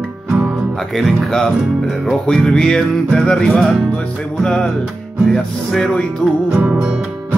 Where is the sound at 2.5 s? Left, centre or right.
Centre.